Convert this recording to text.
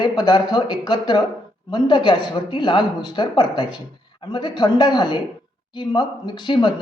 पदार्थ एकत्र मंद गॅसवरती लाल होईस्तर परतायचे आणि मग ते थंड झाले की मग मिक्सीमधनं.